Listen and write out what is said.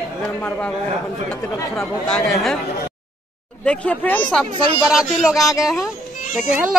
इधर मरवा वगैरह बन चुका है, लोग थोड़ा बहुत आ गए हैं। देखिए फ्रेंड्स, सब सभी बाराती लोग आ गए हैं। देखिए हेलो।